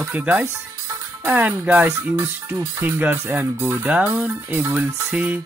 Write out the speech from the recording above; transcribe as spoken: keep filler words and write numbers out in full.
Okay guys, and guys, use two fingers and go down. You will see.